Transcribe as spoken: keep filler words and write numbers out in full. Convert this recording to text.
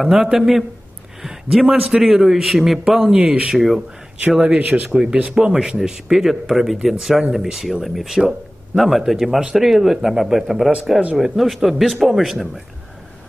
Экспонатами, демонстрирующими полнейшую человеческую беспомощность перед провиденциальными силами. Все. Нам это демонстрируют, нам об этом рассказывают. Ну что, беспомощны мы.